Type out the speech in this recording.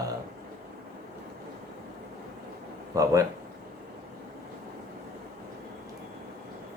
Power.